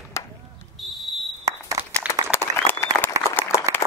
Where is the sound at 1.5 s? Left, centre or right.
Right.